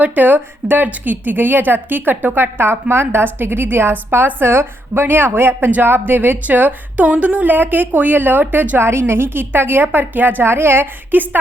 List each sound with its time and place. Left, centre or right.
0.0 s a woman's voice: right
8.8 s a woman's voice: right